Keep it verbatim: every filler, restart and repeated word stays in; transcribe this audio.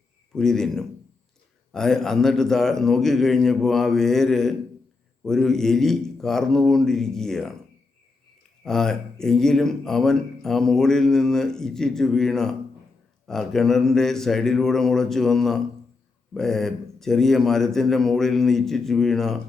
പുലി തിന്നും. എന്നിട്ട് താ നോക്കിക്കഴിഞ്ഞപ്പോൾ ആ വേര് ഒരു എലി കാർന്നുകൊണ്ടിരിക്കുകയാണ്. ആ എങ്കിലും അവൻ ആ മുകളിൽ നിന്ന് ഇറ്റിറ്റ് വീണ, ആ കിണറിന്റെ സൈഡിലൂടെ മുളച്ചു വന്ന ചെറിയ മരത്തിന്റെ മുകളിൽ നിന്ന് ഇറ്റിറ്റ് വീണ.